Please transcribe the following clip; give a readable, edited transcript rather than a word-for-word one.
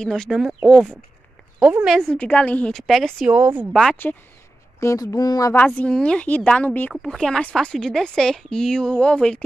Nós damos ovo. Ovo mesmo de galinha, a gente pega esse ovo, bate dentro de uma vasilhinha e dá no bico porque é mais fácil de descer. E o ovo, ele tem